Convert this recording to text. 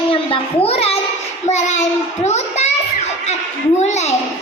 Kanyang bakuran, maraming prutas at gulay.